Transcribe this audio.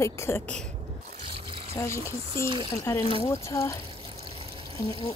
Cook. So as you can see, I'm adding the water and it will